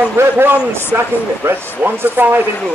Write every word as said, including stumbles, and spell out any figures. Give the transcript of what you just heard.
Red one, stacking reds one to five in.